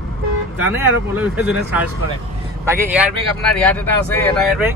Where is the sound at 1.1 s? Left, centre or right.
Centre.